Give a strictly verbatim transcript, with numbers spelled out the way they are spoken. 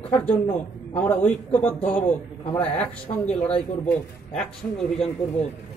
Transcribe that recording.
রক্ষার জন্য আমরা ঐক্যবদ্ধ হব, আমরা একসঙ্গে লড়াই করব, একসঙ্গে অভিযান করব।